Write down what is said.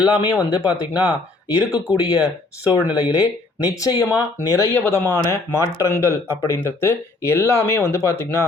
எல்லாமே வந்து பார்த்திங்கன்னா இருக்கக்கூடிய சூழ்நிலையிலே நிச்சயமா நிறைய விதமான மாற்றங்கள் அப்படின்றது எல்லாமே வந்து பார்த்திங்கன்னா.